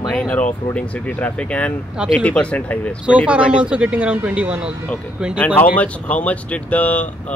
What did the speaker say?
Minor off-roading, city traffic, and 80% highways. So far, I'm also getting around 21 also. Okay. And how much did the